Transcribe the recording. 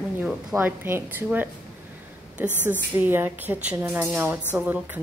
When you apply paint to it. This is the kitchen, and I know it's a little